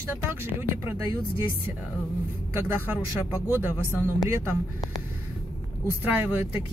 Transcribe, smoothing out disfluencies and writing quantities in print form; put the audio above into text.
Точно так же люди продают здесь, когда хорошая погода, в основном летом, устраивают такие.